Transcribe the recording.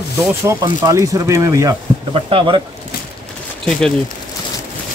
245 रुपये में भैया, दुपट्टा वर्क। ठीक है जी।